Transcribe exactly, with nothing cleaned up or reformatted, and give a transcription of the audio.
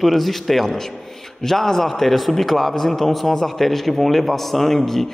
Externas. Já as artérias subclávias, então, são as artérias que vão levar sangue.